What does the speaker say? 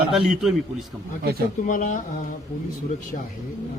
आता लिहितोय मी police complaint. Sir, तुम्हाला पोलीस सुरक्षा आहे.